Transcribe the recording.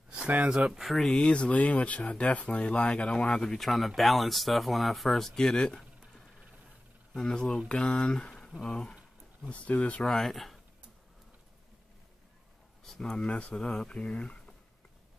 Stands up pretty easily, which I definitely like. I don't want to have to be trying to balance stuff when I first get it. And this little gun. Oh, let's do this right. Let's not mess it up here.